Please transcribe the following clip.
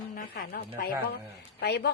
เนาะค่ะเนาะ ไปบ่ ไปบ่